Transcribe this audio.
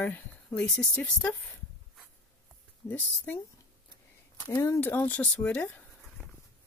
Lacy Stiff Stuff, this thing, and Ultra Sweater.